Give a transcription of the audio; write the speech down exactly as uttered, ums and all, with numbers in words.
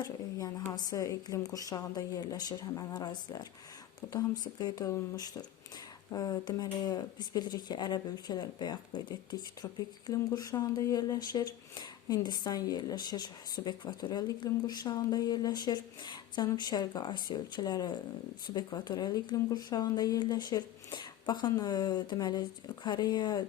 Yəni hansı iqlim qurşağında yerləşir həmən ərazilər. Burada hamısı qeyd olunmuşdur. Deməli, biz bilirik ki, ərəb ölkələri bayaq qeyd etdik, tropik iqlim qurşağında yerləşir. Hindistan yerləşir, subekvatorial iqlim qurşağında yerləşir. Cənub-Şərqi Asiya ölkələri subekvatorial iqlim qurşağında yerləşir. Baxın, deməli, Koreya.